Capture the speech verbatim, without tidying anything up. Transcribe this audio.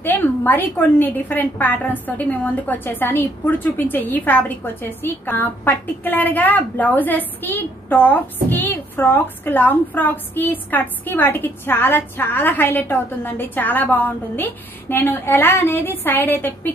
అయితే మరికొన్ని different patterns తోటి మేము ముందుకు వచ్చేసాను. ఇప్పుడు చూపించే ఈ ఫ్యాబ్రిక్ వచ్చేసి పర్టికులర్ గా బ్లౌజెస్ కి, టాప్స్ కి, ఫ్రాక్స్ కి, లాంగ్ ఫ్రాక్స్ కి, స్కర్ట్స్ కి వాటికి చాలా చాలా హైలైట్ అవుతుందండి. చాలా బాగుంటుంది. నేను ఎలా అనేది సైడ్ అయితే పిక్.